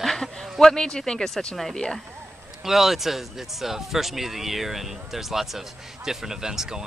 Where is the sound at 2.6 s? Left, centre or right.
Centre.